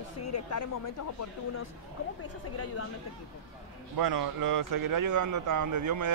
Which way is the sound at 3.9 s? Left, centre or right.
Right.